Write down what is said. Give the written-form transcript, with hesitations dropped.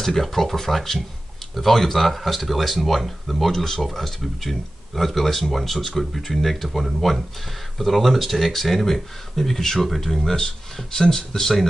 To be a proper fraction. The value of that has to be less than 1. The modulus of it has to be less than 1, so it's got to be between negative 1 and 1. But there are limits to x anyway. Maybe you could show it by doing this. Since the sine